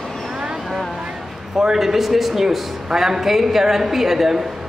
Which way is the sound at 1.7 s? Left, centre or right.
Centre.